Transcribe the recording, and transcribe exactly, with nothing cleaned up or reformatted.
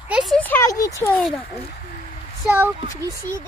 This is how you turn it on. So you see.